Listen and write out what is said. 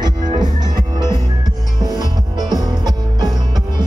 (no speech)